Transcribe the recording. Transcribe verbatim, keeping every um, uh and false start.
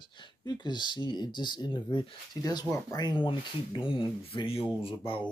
You can see it just in the video. See, that's why I ain't want to keep doing videos about.